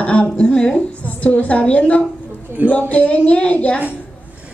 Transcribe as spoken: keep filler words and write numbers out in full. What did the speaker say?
Ah, déjame ver, sabiendo lo que en ella.